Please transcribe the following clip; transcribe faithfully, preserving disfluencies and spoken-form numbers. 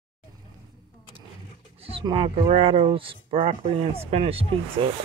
This is my Garado's broccoli and spinach pizza.